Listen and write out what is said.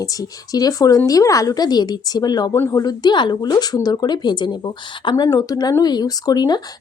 চিড়ে ফোড়ন দিয়ে এবার আলুটা দিয়ে দিচ্ছি। এবার লবণ হলুদ দিয়ে আলুগুলো সুন্দর করে ভেজে নেব। আমরা নতুন আলু ইউজ করি না।